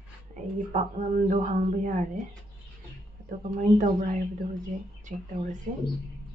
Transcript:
ꯑꯩꯒꯤ ꯄꯥꯛꯅꯝꯗꯣ ꯍꯥꯡꯕ ꯌꯥꯔꯦ꯫ ꯑꯗꯣ ꯀꯃꯥꯏꯅ ꯇꯧꯕ꯭ꯔꯥ ꯍꯥꯏꯕꯗꯣ ꯍꯧꯖꯤꯛ ꯆꯦꯛ ꯇꯧꯔꯁꯤ꯫